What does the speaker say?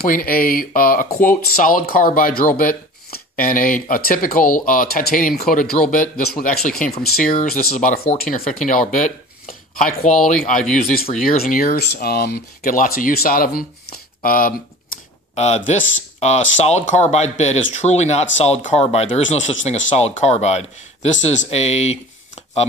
Between a quote solid carbide drill bit and a typical titanium coated drill bit. This one actually came from Sears. This is about a $14 or $15 bit. High quality. I've used these for years and years. Get lots of use out of them. This solid carbide bit is truly not solid carbide. There is no such thing as solid carbide. This is a